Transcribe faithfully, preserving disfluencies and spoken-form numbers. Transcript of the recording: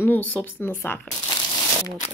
Ну, собственно, сахар. Вот.